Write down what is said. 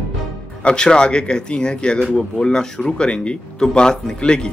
अक्षरा आगे कहती हैं कि अगर वो बोलना शुरू करेंगी तो बात निकलेगी।